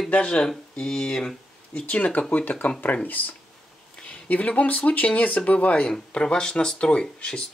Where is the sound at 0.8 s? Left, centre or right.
Centre.